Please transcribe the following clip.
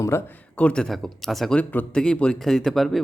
তোমরা করতে থাকো। আশা করি প্রত্যেকেই পরীক্ষা দিতে পারবে।